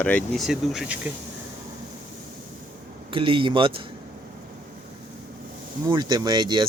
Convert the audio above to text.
Передні сідушечки. Клімат. Мультимедіа.